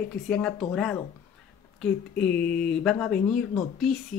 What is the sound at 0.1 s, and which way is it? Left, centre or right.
Speech, centre.